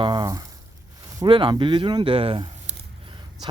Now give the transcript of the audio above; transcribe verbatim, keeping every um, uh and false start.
원래는 안 빌려주는데.